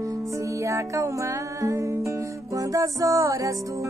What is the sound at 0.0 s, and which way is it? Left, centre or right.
Music, right.